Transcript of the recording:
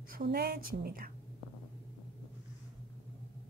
손에 쥡니다.